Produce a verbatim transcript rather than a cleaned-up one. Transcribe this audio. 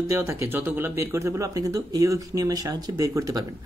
দেওয়া থাকে, যতগুলো বের করতে বলবো আপনি কিন্তু এই ঐকিক নিয়মের সাহায্যে বের করতে পারবেন।